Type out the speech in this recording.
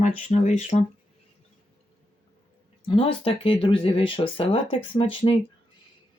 Смачно вийшло. Ну, ось такий, друзі, вийшов салатик смачний.